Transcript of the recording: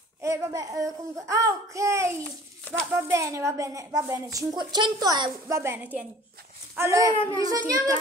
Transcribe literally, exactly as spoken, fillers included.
Eh, vabbè, eh, comunque. Ah, ok. Va, va bene, va bene, va bene. cinquecento euro, va bene, tieni. Allora, bisognava.